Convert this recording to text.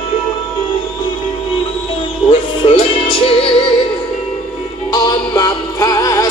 Reflecting on my past.